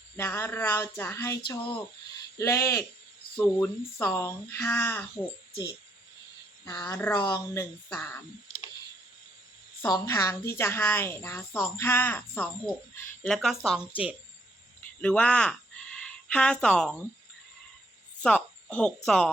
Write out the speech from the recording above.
นะเราจะให้โชคเลข 02567 นะรอง 13 สองหางที่จะให้นะ25 26 แล้วก็ 27 หรือว่า 52 62